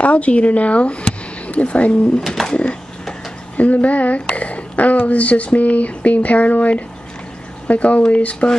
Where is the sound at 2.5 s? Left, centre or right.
Left.